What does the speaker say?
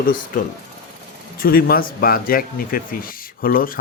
Stall. ছুরি মাছ বা Jack নিফে fish হলো।